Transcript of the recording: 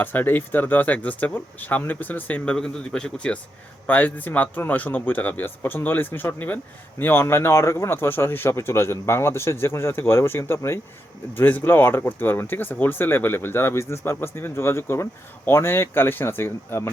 আর সাইডে এই ফিতার দেওয়া আছে অ্যাডজাস্টেবল, সামনে পিছনে সেমভাবে কিন্তু দুই পাশে কুচি আছে। প্রাইস দিচ্ছি মাত্র 990 টাকা পিস। পছন্দ হলে স্ক্রিনশট নেবেন, নিয়ে অনলাইনে অর্ডার করবেন অথবা সরাসরি শপে চলে আসবেন। বাংলাদেশের যে কোনো জায়গা থেকে ঘরে বসে কিন্তু আপনি এই ড্রেসগুলো অর্ডার করতে পারবেন, ঠিক আছে? হোলসেল অ্যাভেলেবেল, যারা বিজনেস পারপাস নেবেন যোগাযোগ করবেন। অনেক কালেকশন আছে, মানে।